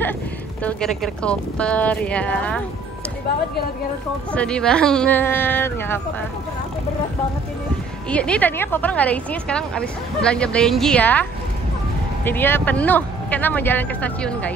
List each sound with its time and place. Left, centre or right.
0.6 s a woman's voice: centre
4.3 s a woman's voice: centre
8.1 s a woman's voice: centre
12.3 s a woman's voice: centre